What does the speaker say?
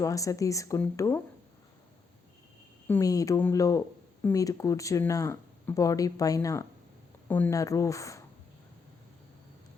శ్వాస తీసుకుంటూ మీ రూమ్లో మీరు కూర్చున్న బాడీ పైన ఉన్న రూఫ్.